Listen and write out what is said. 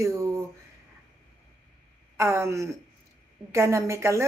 To gonna make a little.